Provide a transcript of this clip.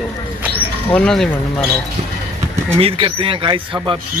उन्होंने मन मारो। उम्मीद करते हैं गाइस सब आप।